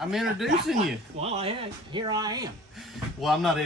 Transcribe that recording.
I'm introducing you. Well, here I am. Well, I'm not.